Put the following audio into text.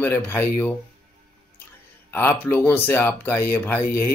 मेरे भाइयों, आप लोगों से आपका ये भाई यही।